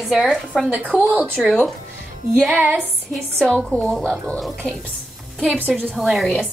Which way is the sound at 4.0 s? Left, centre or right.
Centre.